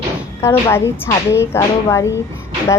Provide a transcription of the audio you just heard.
কারো বাড়ির ছাদে, কারো বাড়ির।